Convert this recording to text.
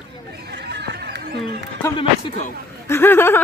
Come to Mexico.